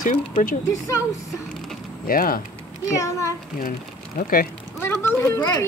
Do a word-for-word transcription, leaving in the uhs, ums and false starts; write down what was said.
Too, Bridget? They're so soft. Yeah. Here, Elna. Yeah. Okay. Little balloon for